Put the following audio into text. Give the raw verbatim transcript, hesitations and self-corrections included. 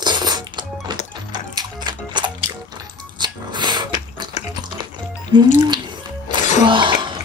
음, 와.